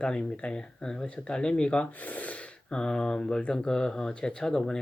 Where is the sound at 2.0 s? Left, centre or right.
Left.